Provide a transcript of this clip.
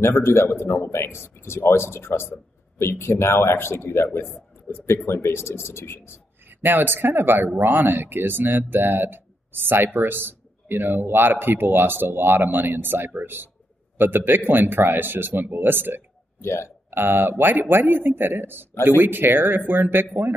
Never do that with the normal banks because you always have to trust them. But you can now actually do that with Bitcoin-based institutions. Now, it's kind of ironic, isn't it, that Cyprus, you know, a lot of people lost a lot of money in Cyprus, but the Bitcoin price just went ballistic. Yeah. Why do you think that is? Do we care if we're in Bitcoin?